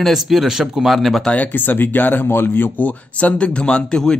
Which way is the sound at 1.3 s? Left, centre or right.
Left.